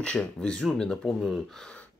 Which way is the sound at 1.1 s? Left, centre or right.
Centre.